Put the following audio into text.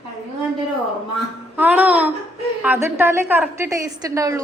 ആണോ? അതിട്ടാലേ correct taste ഉണ്ടാവുള്ളൂ.